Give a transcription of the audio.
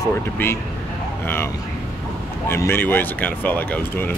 For it to be. In many ways, it kind of felt like I was doing